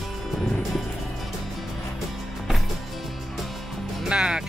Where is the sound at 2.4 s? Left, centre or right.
Centre.